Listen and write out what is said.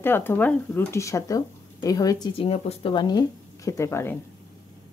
অথবা রুটির সাথেও এইভাবে চিচিঙ্গা পোস্ত বানিয়ে খেতে পারেন।